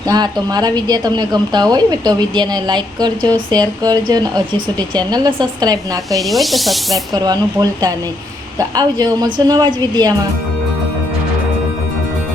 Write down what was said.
હા, તો મારા વિદ્યા તમને ગમતા હોય તો વિદ્યાને લાઇક કરજો, શેર કરજો અને હજી સુધી ચેનલને સબસ્ક્રાઈબ ના કરી હોય તો સબસ્ક્રાઈબ કરવાનું ભૂલતા નહીં. તો આવજો, મળશું નવા જ વિદ્યામાં.